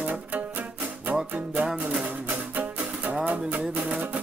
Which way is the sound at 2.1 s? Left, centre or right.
Right.